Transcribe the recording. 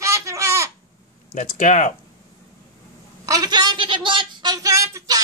Let's go.